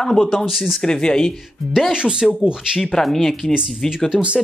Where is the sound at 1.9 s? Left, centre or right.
Right.